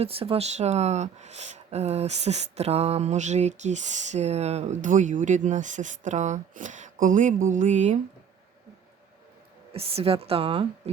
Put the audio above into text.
Це ваша сестра, може, якась двоюрідна сестра. Коли були свята,